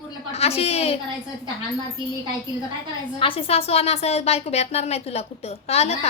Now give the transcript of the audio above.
करायचं तिथं हानमार केली, काय केली तर काय करायचं? अशी सासू आणि असं बायको भेटणार नाही तुला कुठं, कळालं का?